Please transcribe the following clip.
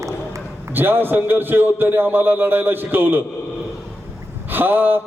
ज्या संघर्ष योद्ध्याने आम्हाला लढायला शिकवलं, हा.